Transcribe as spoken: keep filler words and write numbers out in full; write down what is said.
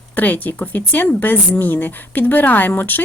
Третій коефіцієнт без зміни. Підбираємо.